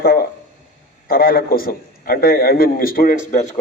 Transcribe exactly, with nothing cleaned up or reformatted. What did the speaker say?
తరాల కోసం, అంటే I mean me students batch.